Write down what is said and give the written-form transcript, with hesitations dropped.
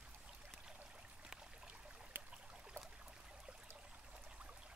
(no speech)